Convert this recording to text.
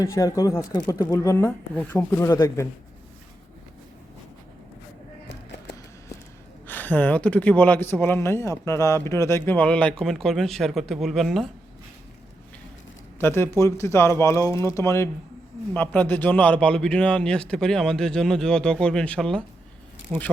Share করবেন, subscribe করতে ভুলবেন না এবং সম্পূর্ণটা দেখবেন। হ্যাঁ, অতটুকুই বলা, কিছু বলার নাই। আপনারা ভিডিওটা দেখবেন, ভালো লাইক কমেন্ট করবেন, শেয়ার করতে ভুলবেন না, তাতে পরবর্তীতে আরও ভালো উন্নত মানের আপনাদের জন্য আরও ভালো ভিডিও নিয়ে আসতে পারি। আমাদের জন্য দোয়া করবেন ইনশাল্লাহ। এবং।